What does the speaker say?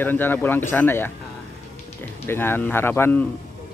Rencana pulang ke sana ya. Oke, dengan harapan.